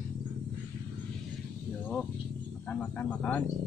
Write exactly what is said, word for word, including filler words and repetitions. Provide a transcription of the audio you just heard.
Yo, makan, makan, makan.